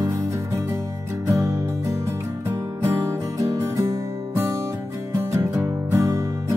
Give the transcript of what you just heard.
(no speech)